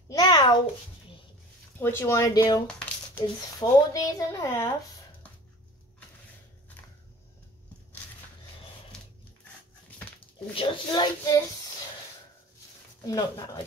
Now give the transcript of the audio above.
Now, what you want to do is fold these in half, just like this. No, not like